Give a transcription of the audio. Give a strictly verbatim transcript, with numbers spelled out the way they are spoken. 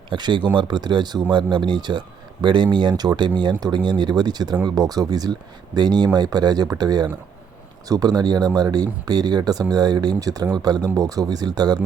അക്ഷയ് കുമാർ, പൃഥ്വിരാജ് സുകുമാരൻ അഭിനയിച്ച ബഡേ മിയാൻ ചോട്ടെ മിയാൻ തുടങ്ങിയ നിരവധി ചിത്രങ്ങൾ ബോക്സ് ഓഫീസിൽ ദയനീയമായി പരാജയപ്പെട്ടവയാണ്. സൂപ്പർ നടീനടന്മാരുടെയും പേരുകേട്ട സംവിധായകരുടെയും ചിത്രങ്ങൾ പലതും ബോക്സ് ഓഫീസിൽ തകർന്ന്.